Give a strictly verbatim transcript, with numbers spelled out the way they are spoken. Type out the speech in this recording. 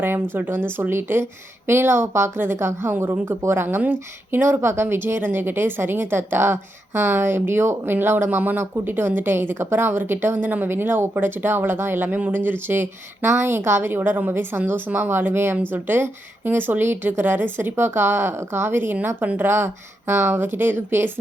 அப்படின்னு சொல்லிட்டு வந்து சொல்லிட்டு வெண்ணிலாவை பார்க்குறதுக்காக அவங்க ரூமுக்கு போகிறாங்க. இன்னொரு பக்கம் விஜய் இருந்துக்கிட்டே, சரிங்க தாத்தா, எப்படியோ வெண்ணிலாவோட மாமா நான் கூட்டிகிட்டு வந்துட்டேன். இதுக்கப்புறம் அவர்கிட்ட வந்து நம்ம வெண்ணிலா ஒப்படைச்சிட்டா அவ்வளோதான், எல்லாமே முடிஞ்சிருச்சு. நான் என் காவேரியோட ரொம்பவே சந்தோஷமாக வாழுவேன் அப்படின்னு சொல்லிட்டு நீங்கள் சொல்லிகிட்டு இருக்கிறாரு. சரிப்பா, கா காவேரி என்ன பண்ணுறா, அவகிட்ட எதுவும் பேச.